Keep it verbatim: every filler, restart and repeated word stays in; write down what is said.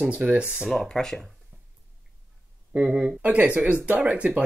For this. A lot of pressure. Mm-hmm. Okay, so it was directed by